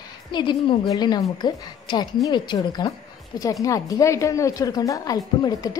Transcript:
ഇനി ഇതിന് മുകളിൽ നമുക്ക് ചട്നി വെച്ച് കൊടുക്കണം. അപ്പോൾ ചട്നി അധികമായിട്ടൊന്നും വെച്ച് കൊടുക്കണ്ട, അല്പം എടുത്തിട്ട്.